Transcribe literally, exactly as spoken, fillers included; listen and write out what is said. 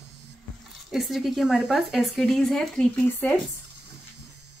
इस तरीके की हमारे पास एस के डीज हैं, three piece sets.